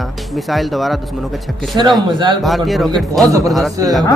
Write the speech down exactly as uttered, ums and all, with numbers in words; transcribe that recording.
Missile द्वारा दुश्मनों के छक्के छुड़ाएगी। सिर्फ मिसाइल को कंट्रोल के भारतीय रॉकेट बहुत फोर्स भारत की ज़बरदस्त। लगभग।